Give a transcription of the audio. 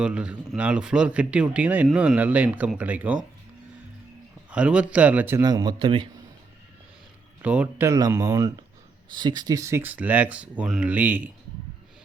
ஒரு நாலு ஃப்ளோர் கட்டி விட்டிங்கன்னா இன்னும் நல்ல இன்கம் கிடைக்கும். 66 லட்சம் தாங்க மொத்தமே. Total amount 66 lakhs only.